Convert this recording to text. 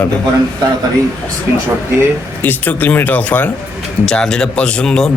করেন তাড়াতাড়ি স্ক্রিনশট দিয়ে। Stock limit offer, যার যেটা পছন্দ।